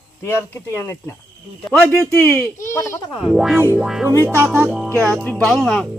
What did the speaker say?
তুই আর কি তুই আনিস না। ওই বিউটি, কথা কথা। তুমি তা থাক, তুই ভালো না।